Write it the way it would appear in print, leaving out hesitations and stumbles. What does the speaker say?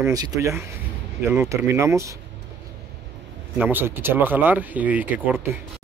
Camioncito ya lo terminamos. Nada más hay que echarlo a jalar y que corte.